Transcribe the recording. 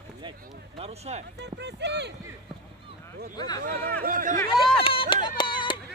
Блять, нарушай.